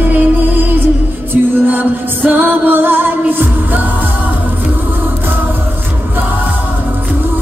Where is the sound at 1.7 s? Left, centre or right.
Right.